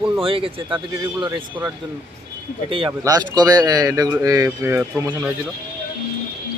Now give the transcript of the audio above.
পূর্ণ হয়ে গেছে, তাদেরকে রেগুলারাইজ করার জন্য এটাই আবেদন। লাস্ট কবে প্রমোশন হয়েছিল?